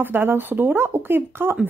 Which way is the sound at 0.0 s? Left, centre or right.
Right.